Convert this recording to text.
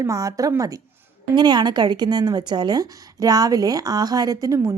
മാത്രം മതി. എങ്ങനെയാണ് കഴിക്കുന്നതെന്ന് വെച്ചാൽ രാവിലെ ആഹാരത്തിന്.